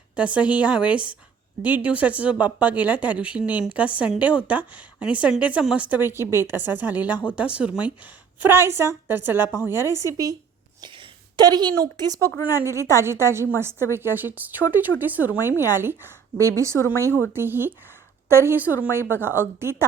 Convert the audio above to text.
तसंही यावेळेस 1.5 दिवसाचा जो बाप्पा गेला त्या दिवशी नेमका संडे होता आणि संडेचा मस्तपैकी बेत असा झालेला होता सुरमई फ्रायचा. तर चला पाहूया रेसिपी. तर ही नुकतीच पकडून आणलेली ताजी ताजी मस्तपैकी अशी छोटी छोटी सुरमई मिळाली. बेबी सुरमई होती ही. तर ही सुरमई बघा अगदी.